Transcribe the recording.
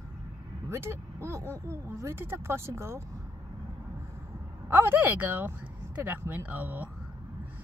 Where did that person go? Oh, there you go. They just went over.